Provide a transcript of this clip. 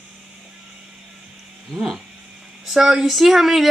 So you see how many